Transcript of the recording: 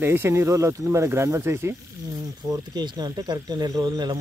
వేసి ఎన్ని రోజులు అవుతుంది మన గ్రాన్యువల్స్ వేసి? ఫోర్త్కి వేసిన అంటే కరెక్ట్ నెల రోజులు, నెల.